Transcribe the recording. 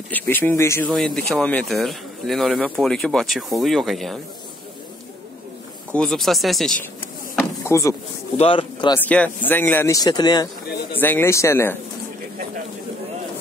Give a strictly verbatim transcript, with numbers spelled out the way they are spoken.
Besh ming besh yuz o'n yetti kilometr. Linoleum poliki bor, chexoli yo'q ekan. Kuzov состояние. Kuzov, удар, краска, zanglarni ishlatilgan, zanglar ishlatilgan.